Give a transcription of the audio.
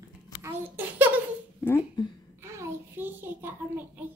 I think I got on my eye.